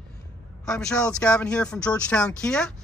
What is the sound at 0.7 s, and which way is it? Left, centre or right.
Speech, centre.